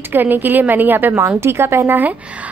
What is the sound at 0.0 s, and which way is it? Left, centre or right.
A woman's voice, right.